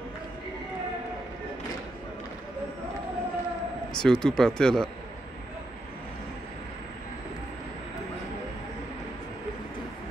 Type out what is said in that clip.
Surtout par terre là.